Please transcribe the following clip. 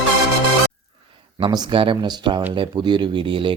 നമസ്കാരം, നെസ്റ്റ് ട്രാവലിന്റെ പുതിയൊരു വീഡിയോയിലേക്ക്.